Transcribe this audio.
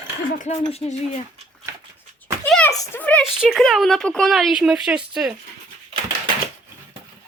Chyba klaun już nie żyje. Jest! Wreszcie klauna pokonaliśmy wszyscy.